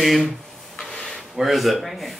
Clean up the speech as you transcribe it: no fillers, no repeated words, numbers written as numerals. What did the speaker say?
Where is it? Right here.